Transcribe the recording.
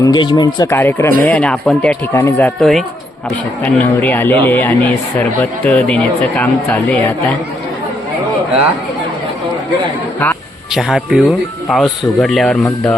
एंगेजमेंटचा कार्यक्रम आहे आणि आपण त्या ठिकाणी जातोय. शकता नवरी आलेले आणि सरबत देण्याचं काम चालू आहे आता. हा चहा पिऊ, पाऊस उघडल्यावर मग दवा.